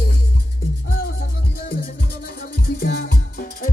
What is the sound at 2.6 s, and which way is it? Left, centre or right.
Music, left.